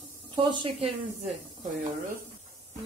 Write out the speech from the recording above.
Toz şekerimizi koyuyoruz.